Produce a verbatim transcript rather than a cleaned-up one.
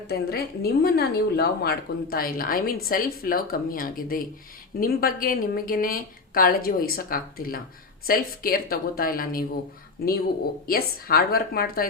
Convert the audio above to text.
ಅಂದರೆ ನಿಮ್ಮನ್ನು ನೀವು ಲವ್ ಮಾಡ್ಕೊತಾ ಇಲ್ಲ. I mean, self love ಕಮ್ಮಿ ಆಗಿದೆ. ನಿಮ್ಮ ಬಗ್ಗೆ ನಿಮಗೇನೆ ಕಾಳಜಿ ವಹಿಸೋಕ್ಕಾಗ್ತಿಲ್ಲ. ಸೆಲ್ಫ್ ಕೇರ್ ತಗೋತಾ ಇಲ್ಲ ನೀವು. ನೀವು S, hard work ಮಾಡ್ತಾ.